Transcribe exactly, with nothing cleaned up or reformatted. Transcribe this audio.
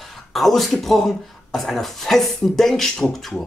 Ausgebrochen aus einer festen Denkstruktur.